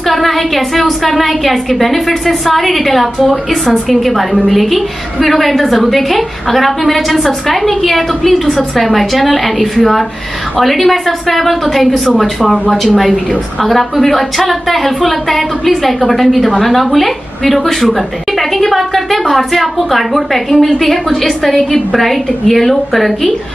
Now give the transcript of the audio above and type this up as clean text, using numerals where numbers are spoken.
करना है, कैसे यूज करना है, क्या इसके बेनिफिट्स है, सारी डिटेल आपको इस सनस्क्रीन के बारे में मिलेगी। तो वीडियो का एंड तक जरूर देखें। अगर आपने मेरा चैनल सब्सक्राइब नहीं किया है तो please do subscribe my channel and if you are already my subscriber तो thank you so much for watching my videos. अगर आपको वीडियो अच्छा लगता है, हेल्पफुल लगता है तो प्लीज लाइक का बटन भी दबाना ना भूलें। वीडियो को शुरू करते हैं। पैकिंग की बात करते हैं। बाहर से आपको कार्डबोर्ड पैकिंग मिलती है कुछ इस तरह की bright yellow colour की।